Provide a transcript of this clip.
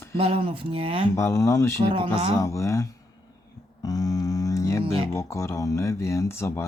Balonów nie. Balony się nie Korona? pokazały. Nie było korony, więc zobaczcie.